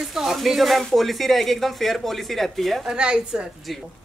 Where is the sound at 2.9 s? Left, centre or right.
Centre.